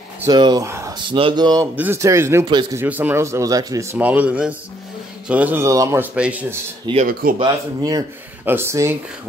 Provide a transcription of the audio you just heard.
So, Snuggle. This is Terry's new place because he was somewhere else that was actually smaller than this. So this is a lot more spacious. You have a cool bathroom here, a sink.